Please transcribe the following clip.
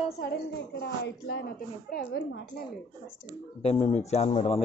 సడన్గా ఇక్కడ ఇట్లా నాతో ఎప్పుడు ఎవరు మాట్లాడలేదు ఫస్ట్. అంటే మేము మీ ఫ్యాన్ మేడం.